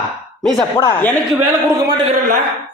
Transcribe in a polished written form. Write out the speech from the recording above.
மீச போடா. எனக்கு வேலை கொடுக்க மாட்டேங்கிறல்ல.